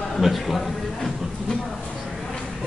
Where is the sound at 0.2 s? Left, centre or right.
Centre.